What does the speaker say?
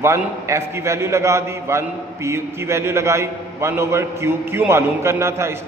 1 F की value लगा दी, 1 P की वैल्यू लगाई, 1 over Q, Q मालूम करना था।